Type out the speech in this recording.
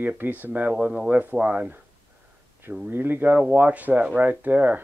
A piece of metal in the lift line. But you really got to watch that right there.